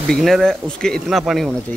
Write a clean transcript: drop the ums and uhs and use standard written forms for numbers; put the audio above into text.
Beginner है उसके इतना पानी होना चाहिए।